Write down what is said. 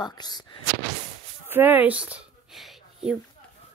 First, you.